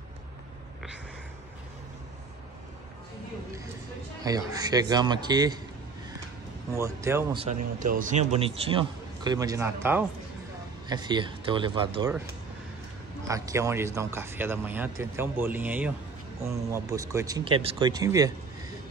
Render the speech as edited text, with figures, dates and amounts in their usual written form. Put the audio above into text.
Aí, ó, chegamos aqui no hotel, mostrando um hotelzinho bonitinho, ó, clima de Natal, né, filha? Tem o elevador. Aqui é onde eles dão café da manhã, tem até um bolinho aí, ó, com uma biscoitinho, que é biscoitinho, vê?